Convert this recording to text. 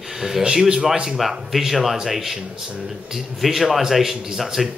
Okay. She was writing about visualizations and visualization design. So